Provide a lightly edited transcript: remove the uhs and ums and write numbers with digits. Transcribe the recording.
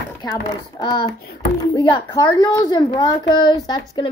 Cowboys. We got Cardinals and Broncos. That's going to